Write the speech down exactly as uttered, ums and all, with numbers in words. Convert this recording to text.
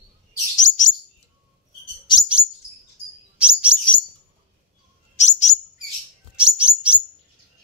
(no speech)